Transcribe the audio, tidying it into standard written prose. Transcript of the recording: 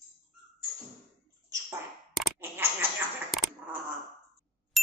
Chupa.